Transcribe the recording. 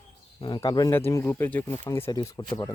Carbendazim গ্রুপের যে কোনো ফাঙ্গিসাইড ইউজ করতে পারেন।